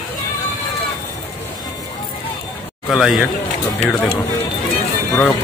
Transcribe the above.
कल आई है तो भीड़ देखो पूरा।